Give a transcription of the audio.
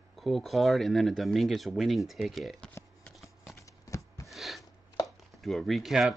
Cool card, and then a Dominguez winning ticket. Do a recap.